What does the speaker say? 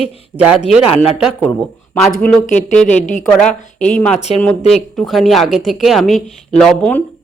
যা দিয়ে রান্নাটা করব। মাছগুলো কেটে রেডি করা। এই মাছের মধ্যে একটুখানি আগে থেকে আমি লবণ।